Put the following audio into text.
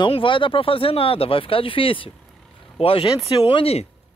Não vai dar para fazer nada, vai ficar difícil. Ou a gente se une.